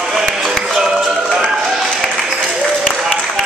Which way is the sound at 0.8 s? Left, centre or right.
Centre.